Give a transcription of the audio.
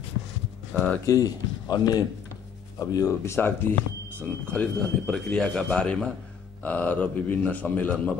केही अन्य अब यो विषादी खरिद गर्ने प्रक्रियाका बारेमा र विभिन्न सम्मेलनमा।